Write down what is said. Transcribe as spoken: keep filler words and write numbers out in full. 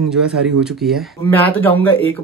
जो है सारी हो चुकी है। मैं तो जाऊंगा एक।